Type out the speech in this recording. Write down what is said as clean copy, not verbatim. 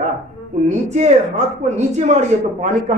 वो नीचे हाथ को नीचे मारिए तो पानी कहाँ।